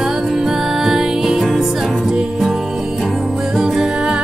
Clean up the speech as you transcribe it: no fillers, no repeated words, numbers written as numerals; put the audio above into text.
Of mine, someday you will die.